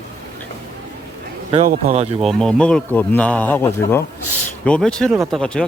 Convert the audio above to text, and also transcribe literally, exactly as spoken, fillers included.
배가 고파가지고 뭐 먹을 거 없나 하고 지금 요 며칠을 갖다가 제가.